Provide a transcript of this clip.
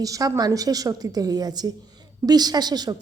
সব মানুষের শক্তিতে হইয়াছে, বিশ্বাসের শক্তি।